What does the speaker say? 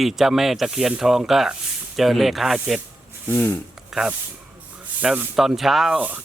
เจ้าแม่ตะเคียนทองก็เจอเลข57 อืม ครับ แล้วตอนเช้า